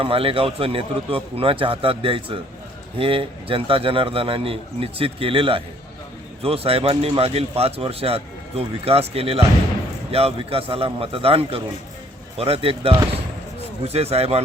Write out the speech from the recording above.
मालेगावचं नेतृत्व कुणाच्या हातात द्यायचं हे जनता जनार्दनांनी निश्चित केलेलं आहे. जो साहेबांनी मागील 5 वर्षात जो विकास केलेला आहे, या विकासाला मतदान करून परत एकदा भुसे साहेबांना.